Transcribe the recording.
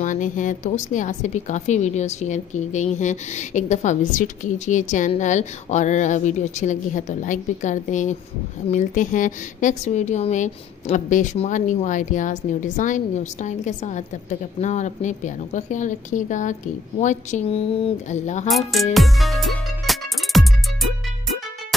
बनवाने हैं तो उस लिहाज से भी काफ़ी वीडियोस शेयर की गई हैं। एक दफ़ा विज़िट कीजिए चैनल और वीडियो अच्छी लगी है तो लाइक भी कर दें। मिलते हैं नेक्स्ट वीडियो में अब बेशुमार new ideas, new design, new style के साथ। तब तक अपना और अपने प्यारों का ख्याल रखिएगा। Keep watching. अल्लाह हाफिज़।